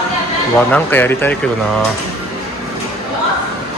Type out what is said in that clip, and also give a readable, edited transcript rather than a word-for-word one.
うわ、なんかやりたいけどな。